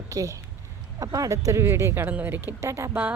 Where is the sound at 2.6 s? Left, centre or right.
Right.